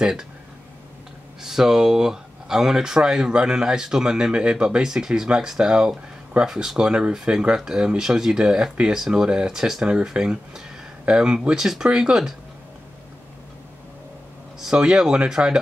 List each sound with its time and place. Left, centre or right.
0.0 s speech: centre
1.4 s speech: centre
14.6 s speech: centre